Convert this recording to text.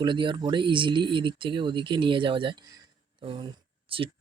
তুলে দেওয়ার পরে ইজিলি এদিক থেকে ওদিকে নিয়ে যাওয়া যায়। তো।